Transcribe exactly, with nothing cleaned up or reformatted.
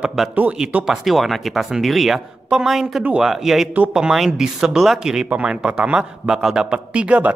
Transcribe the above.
Batu itu pasti warna kita sendiri ya. Pemain kedua, yaitu pemain di sebelah kiri pemain pertama, bakal dapat tiga batu.